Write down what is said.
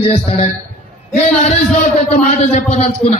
చేస్తాడని. నేను హరీష్ రావుకు ఒక మాట చెప్పదలుచుకున్నా.